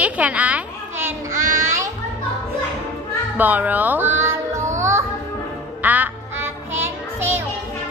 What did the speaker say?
Can I Can I borrow borrow a a pencil?